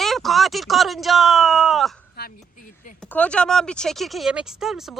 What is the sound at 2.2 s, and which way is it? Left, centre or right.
Speech, left.